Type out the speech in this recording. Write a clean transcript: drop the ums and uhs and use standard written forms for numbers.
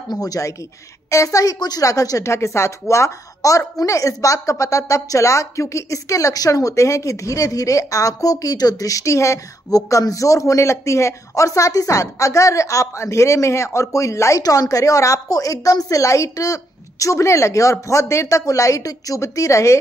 हो जाएगी। ऐसा ही कुछ राघव चड्ढा के साथ हुआ और उन्हें इस बात का पता तब चला क्योंकि इसके लक्षण होते हैं कि धीरे धीरे आंखों की जो दृष्टि है वो कमजोर होने लगती है और साथ ही साथ अगर आप अंधेरे में हैं और कोई लाइट ऑन करे और आपको एकदम से लाइट चुभने लगे और बहुत देर तक वो लाइट चुभती रहे।